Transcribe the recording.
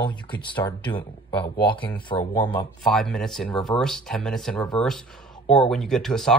You could start doing walking for a warm-up 5 minutes in reverse, 10 minutes in reverse, or when you get to a soccer